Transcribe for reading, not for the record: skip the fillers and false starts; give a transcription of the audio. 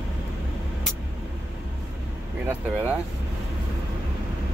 Mira este, ¿verdad?